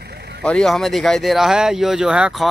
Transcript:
और ये हमें दिखाई दे रहा है, ये जो है।